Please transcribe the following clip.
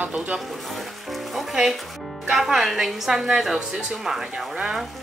我倒咗一半落去啦。OK，加翻去靚身呢，就少少麻油啦。